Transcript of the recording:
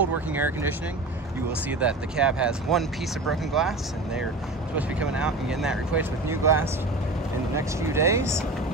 Working air conditioning. You will see that the cab has one piece of broken glass, and they're supposed to be coming out and getting that replaced with new glass in the next few days.